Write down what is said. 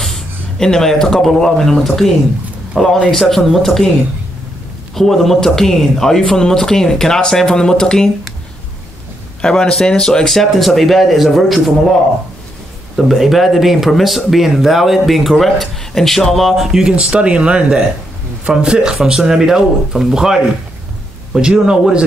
إِنَّمَا يَتَقَبَّلُ اللَّهُ مِنَ الْمُتَّقِينَ. Allah only accepts from the muttaqeen. Who are the muttaqeen? Are you from the muttaqeen? Can I say I'm from the muttaqeen? Everybody understand this? So acceptance of ibadah is a virtue from Allah. The ibadah being permissible, being valid, being correct, inshallah, you can study and learn that from fiqh, from Sunan Abi Dawud, from Bukhari. But you don't know what is